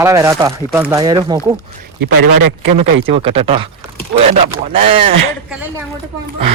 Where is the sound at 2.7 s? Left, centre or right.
Centre.